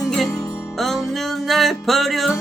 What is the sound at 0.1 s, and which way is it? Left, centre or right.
Music, centre.